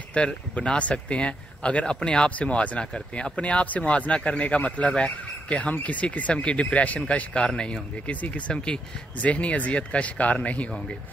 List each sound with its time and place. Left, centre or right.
0.1 s speech: centre